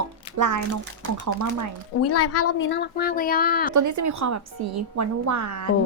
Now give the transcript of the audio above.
ลายนกของเขามาใหม่ อุ้ยลายผ้ารอบนี้น่ารักมากเลยอะ ตัวนี้จะมีความแบบสีหวานหวาน